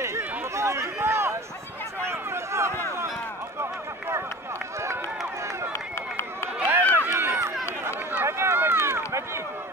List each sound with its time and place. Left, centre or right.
0.6 s a sound: right
6.8 s run: left
7.1 s run: right
7.8 s run: right